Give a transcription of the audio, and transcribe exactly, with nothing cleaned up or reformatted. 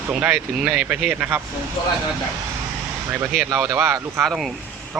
ส่งได้ถึงในประเทศนะครับ ส่งทั่วราชอาณาจักร ในประเทศเราแต่ว่าลูกค้าต้อง